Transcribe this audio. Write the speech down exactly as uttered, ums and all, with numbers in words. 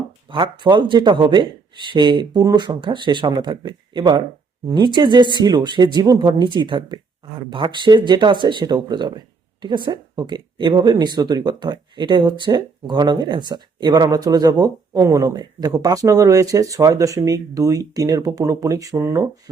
ভাগফল যেটা হবে সে পূর্ণ সংখ্যা, সে সামনে থাকবে। এবার নিচে যে ছিল সে জীবনভর নিচেই থাকবে, আর ভাগশেষ যেটা আছে সেটা উপরে যাবে। ঠিক আছে, ওকে, এভাবে মিশ্র তৈরি করতে হয়। এটাই হচ্ছে ঘ নংয়ের অ্যান্সার। এবার আমরা চলে যাব অঙ্গনমে। দেখো পাঁচ নংয়ে রয়েছে ছয় দশমিক দুই তিনের উপর পৌনঃপুনিক শূন্য।